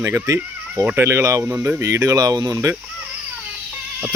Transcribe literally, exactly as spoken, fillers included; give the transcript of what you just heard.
നികത്തി ഹോട്ടലുകളാവുന്നുണ്ട്, വീടുകളാവുന്നുണ്ട്.